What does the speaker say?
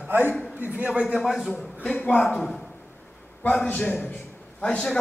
Aí Pivinha vai ter mais um. Tem quatro quadrigêmeos. Aí chega